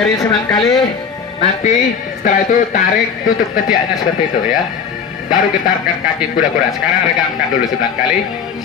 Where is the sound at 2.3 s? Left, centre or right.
Left.